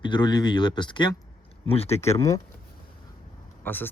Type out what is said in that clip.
Підрульові лепестки, мультикермо.